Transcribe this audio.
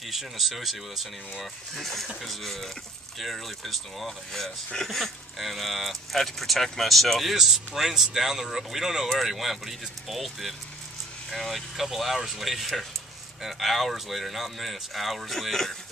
He shouldn't associate with us anymore because Garrett really pissed him off, I guess. And had to protect myself. He just sprints down the road. We don't know where he went, but he just bolted. And like a couple hours later, and hours later, not minutes, hours later.